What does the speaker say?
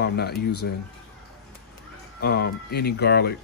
I'm not using any garlic.